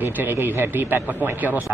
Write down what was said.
चली गई है deep backward point की ओर।